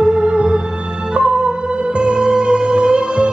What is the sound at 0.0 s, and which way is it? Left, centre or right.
Music, right.